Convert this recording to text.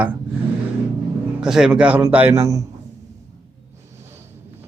Kasi magkakaroon tayo ng